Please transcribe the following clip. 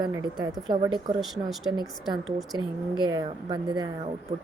ನಡೀತಾ ಇತ್ತು. Flower decoration ಅಷ್ಟೇ. ನೆಕ್ಸ್ಟ್ ನಾನು ತೋರಿಸ್ತೀನಿ ಹೇಗೆ ಬಂದಿದೆ ಔಟ್ಪುಟ್.